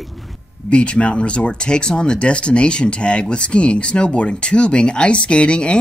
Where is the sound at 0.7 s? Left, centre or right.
Left.